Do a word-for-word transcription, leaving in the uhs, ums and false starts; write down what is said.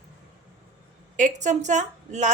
एक चमचा लाल.